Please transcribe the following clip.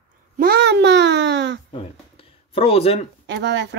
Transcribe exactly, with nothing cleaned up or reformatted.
Mamma! Va bene. Frozen. Eh vabbè,